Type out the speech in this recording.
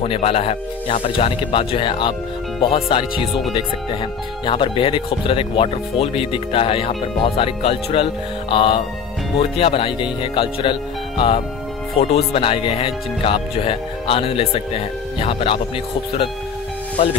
होने वाला है। यहाँ पर जाने के बाद जो है आप बहुत सारी चीज़ों को देख सकते हैं। यहाँ पर बेहद एक खूबसूरत एक वाटरफॉल भी दिखता है। यहाँ पर बहुत सारी कल्चरल मूर्तियाँ बनाई गई हैं, कल्चरल फ़ोटोज़ बनाए गए हैं जिनका आप जो है आनंद ले सकते हैं। यहाँ पर आप अपने खूबसूरत पल भी।